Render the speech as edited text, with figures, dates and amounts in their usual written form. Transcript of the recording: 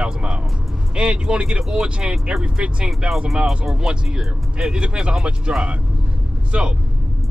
Miles. And you want to get an oil change every 15,000 miles or once a year. It depends on how much you drive. So